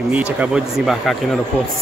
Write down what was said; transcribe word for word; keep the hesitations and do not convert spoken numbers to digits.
Smith acabou de desembarcar aqui no aeroporto.